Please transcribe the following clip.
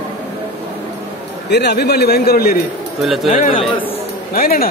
ಏರಿ ಅಭಿಮಾನಿ ಭಯಂಕರ ಉಳ್ಳೇರಿ. ತುಲೆ ತುಲೆ ತುಲೆ. ನಾಯನಣ್ಣ.